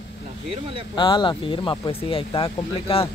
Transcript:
La firma le ha puesto. Ah, la firma, pues sí, ahí está complicada.